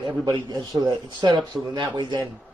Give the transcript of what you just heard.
Everybody, so that it's set up so then that way then.